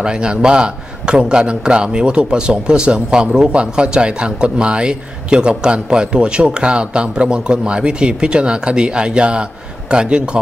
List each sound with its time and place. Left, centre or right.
0.0 s a man's voice: centre